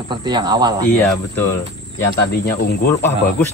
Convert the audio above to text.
Seperti yang awal lah. Iya betul. Yang tadinya unggul, wah bagus.